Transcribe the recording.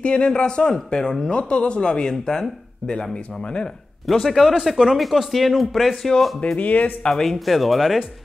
Tienen razón, pero no todos lo avientan de la misma manera. Los secadores económicos tienen un precio de 10 a 20 dólares.